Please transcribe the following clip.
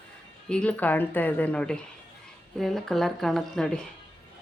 ಈಗಲೂ ಕಾಣ್ತಾ ಇದೆ ನೋಡಿ, ಇಲ್ಲೆಲ್ಲ ಕಲರ್ ಕಾಣುತ್ತೆ ನೋಡಿ.